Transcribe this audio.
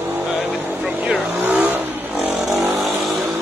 And from here.